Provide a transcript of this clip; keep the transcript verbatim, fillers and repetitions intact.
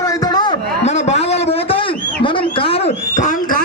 అవుతాడు, మన బాధలు పోతాయి. మనం కారు.